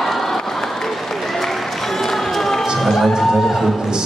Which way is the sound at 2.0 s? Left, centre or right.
Centre.